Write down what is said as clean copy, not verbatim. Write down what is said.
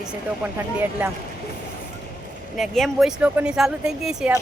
છે તો પણ ઠંડી એટલે ને ગેમ બોયસ લોકોની ચાલુ થઈ ગઈ છે.